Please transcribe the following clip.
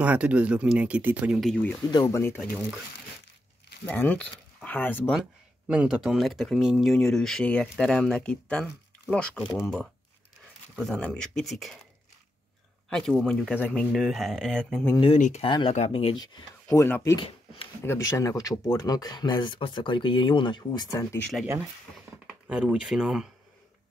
Hát üdvözlök mindenkit, itt vagyunk egy újabb videóban, itt vagyunk bent a házban. Megmutatom nektek, hogy milyen gyönyörűségek teremnek itten. Laska gomba. Hozzá nem is picik. Hát jó, mondjuk ezek még nőhetnek, még nőni kell, legalább még egy holnapig. Legalábbis ennek a csoportnak, mert ez azt akarjuk, hogy ilyen jó nagy 20 centis legyen. Mert úgy finom.